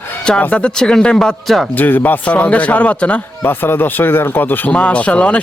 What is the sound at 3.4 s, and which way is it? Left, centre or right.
Speech, left.